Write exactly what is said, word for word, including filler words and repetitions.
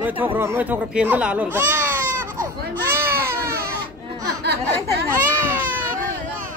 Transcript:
ꯅꯣꯏ ꯊꯣꯛꯈ꯭ꯔꯣ ꯅꯣꯏ ꯊꯣꯛꯈ꯭ꯔꯣ ꯐꯦꯟꯗꯣ ꯂꯥꯛꯍꯜꯂꯣ ꯑꯝꯇ।